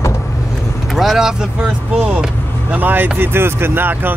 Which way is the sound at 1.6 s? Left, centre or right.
Centre.